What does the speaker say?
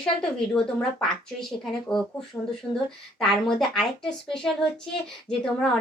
Special তো video তোমরা পাচ্ছই সেখানে খুব সুন্দর সুন্দর। তার মধ্যে আরেকটা স্পেশাল হচ্ছে যে তোমরা।